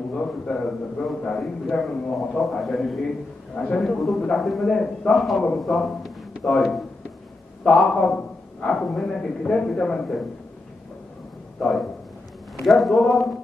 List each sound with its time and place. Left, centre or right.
0.1 s a man's voice: centre
3.5 s a man's voice: centre
3.8 s a man's voice: centre
5.1 s a man's voice: centre
11.6 s speech: centre